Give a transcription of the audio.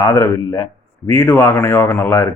ஆதரவு இல்லை. வீடு வாகன யோகம் நல்லா இருக்குது.